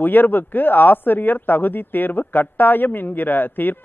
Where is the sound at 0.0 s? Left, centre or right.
Left.